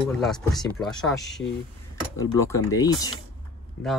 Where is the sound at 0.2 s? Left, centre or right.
Centre.